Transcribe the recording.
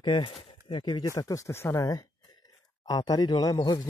Jak je vidět, takto stesané. A tady dole mohl vzniknout.